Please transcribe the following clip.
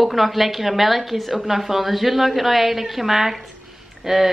Ook nog lekkere melkjes, ook nog voor onze Jules nog eigenlijk gemaakt.